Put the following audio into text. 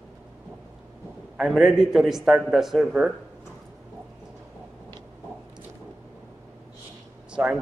I'm ready to restart the server. So I'm